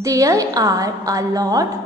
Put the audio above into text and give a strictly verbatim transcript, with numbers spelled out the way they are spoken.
There are a lot.